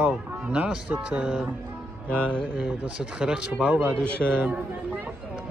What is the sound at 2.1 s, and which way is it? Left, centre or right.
Mantra, centre.